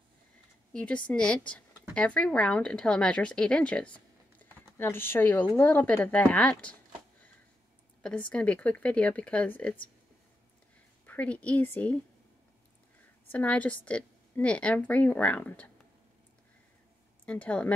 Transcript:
You just knit every round until it measures 8 inches. And I'll just show you a little bit of that. But this is going to be a quick video because it's pretty easy. So now I just did knit every round until it